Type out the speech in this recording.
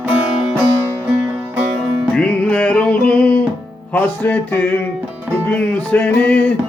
Günler oldu hasretim, bugün seni.